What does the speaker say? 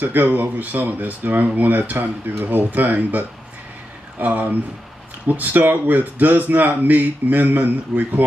To go over some of this, I won't have time to do the whole thing, but we'll start with does not meet minimum